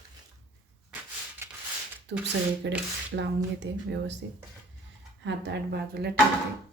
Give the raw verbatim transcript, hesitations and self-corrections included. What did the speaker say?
तूप सगळीकडे लावून घेते व्यवस्थित. हा ताट बाजूला ठेवते.